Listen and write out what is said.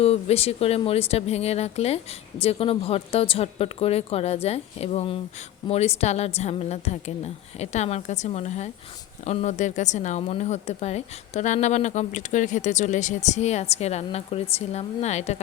বেশি করে মরিচটা ভেঙে রাখলে যে কোনো ভর্তাও ঝটপট করে করা যায় এবং মরিচ টালার ঝামেলা থাকে না। এটা আমার কাছে মনে হয়, অন্যদের কাছে নাও মনে হতে পারে। তো রান্না বান্না কমপ্লিট করে খেতে চলে এসেছি। আজকে রান্না করেছিলাম না, এটা।